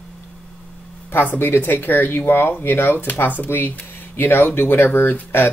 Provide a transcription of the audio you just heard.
Possibly to take care of you all, you know, to possibly, you know, do whatever